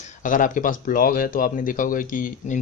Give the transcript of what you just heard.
अगर आपके पास ब्लॉग है तो आपने देखा होगा कि